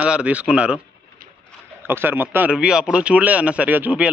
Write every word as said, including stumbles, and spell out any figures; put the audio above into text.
గారు తీసుకున్నారు. ఒకసారి మొత్తం రివ్యూ అప్పుడు చూడలేదు అన్న, సరిగా చూపించలేదు.